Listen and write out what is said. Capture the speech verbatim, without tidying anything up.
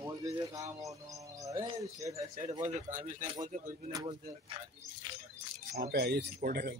बोलते काम अरे सेठ सेठ बोलते काम ही नहीं बोलते, कुछ भी नहीं बोलते। वहाँ पे आइए सपोर्ट है।